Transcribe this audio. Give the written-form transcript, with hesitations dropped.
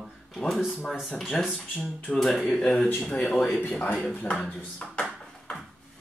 What is my suggestion to the GPIO API implementers?